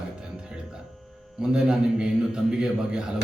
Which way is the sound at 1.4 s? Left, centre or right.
Centre.